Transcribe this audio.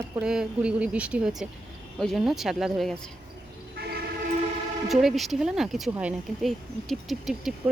করে গুড়ি গুড়ি বৃষ্টি হয়েছে, ওই জন্য ছ্যাদলা ধরে গেছে। জোরে বৃষ্টি হলে না কিছু হয় না, কিন্তু এই টিপ টিপ টিপ টিপ করে।